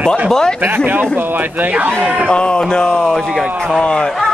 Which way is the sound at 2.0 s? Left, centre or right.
Centre.